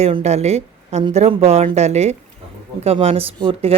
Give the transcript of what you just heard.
ఉండాలి, అందరం బాగుండాలి. ఇంకా మనస్ఫూర్తిగా.